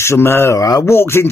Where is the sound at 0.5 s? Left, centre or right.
Left.